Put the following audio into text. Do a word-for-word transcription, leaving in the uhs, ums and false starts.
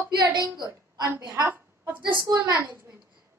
Hope you are doing good. On behalf of the school management,